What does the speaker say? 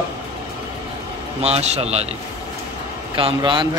माशाल्लाह जी, कामरान।